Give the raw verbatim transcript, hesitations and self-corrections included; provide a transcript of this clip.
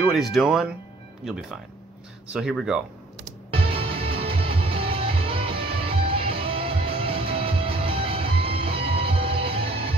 What he's doing, you'll be fine. So here we go.